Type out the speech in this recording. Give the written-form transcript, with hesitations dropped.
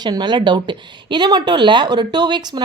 மேலே டவுட்டு. இது மட்டும் இல்லை, ஒரு 2 வீக்ஸ் முன்னாடி.